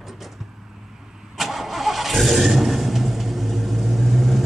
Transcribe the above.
(no speech)